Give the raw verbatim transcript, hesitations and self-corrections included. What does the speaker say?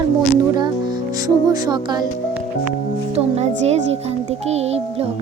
বন্ধুরা, শুভ সকাল। তোমরা যে যেখান থেকে এই ব্লগ।